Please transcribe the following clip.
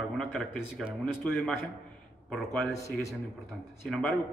Alguna característica en algún estudio de imagen, por lo cual sigue siendo importante. Sin embargo,